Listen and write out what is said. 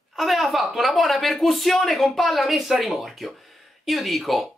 Aveva fatto una buona percussione con palla messa a rimorchio. Io dico,